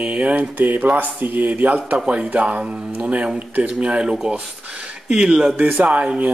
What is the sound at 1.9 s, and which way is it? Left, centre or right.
Speech, right.